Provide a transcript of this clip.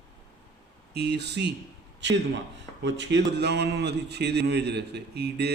એસી છેદમાં, હવે છેદ બદલાવાનો નથી, છેદ એનો એ જ રહેશે, ઈ.